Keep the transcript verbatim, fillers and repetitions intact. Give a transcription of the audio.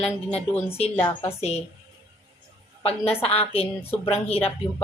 Lang din na doon sila kasi pag nasa akin, sobrang hirap yung.